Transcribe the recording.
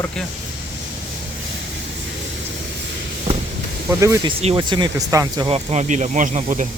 Подивитись і оцінити стан цього автомобіля можна буде.